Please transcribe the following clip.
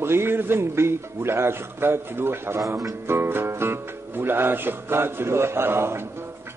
غير ذنبي، والعاشق قاتلو حرام، والعاشق قاتلو حرام.